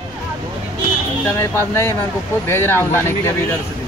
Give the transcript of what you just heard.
पैसा मेरे पास नहीं है, मैं उनको खुद भेज रहा हूँ लाने के लिए अभी इधर से।